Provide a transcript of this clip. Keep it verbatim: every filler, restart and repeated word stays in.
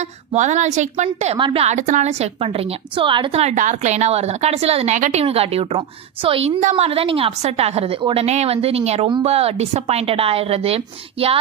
மொதல் நாள் செக் பண்ணிட்டு மறுபடியும் அடுத்த நாளும் செக் பண்ணுறீங்க. ஸோ அடுத்த நாள் டார்க் லைனாக வருது, கடைசியில் அது நெகட்டிவ்னு காட்டி விட்டுரும். ஸோ இந்த மாதிரி தான் நீங்கள் அப்செட் ஆகிறது. உடனே வந்து நீங்கள் ரொம்ப டிசப்பாயிண்டட் ஆயிடுறது. யார்.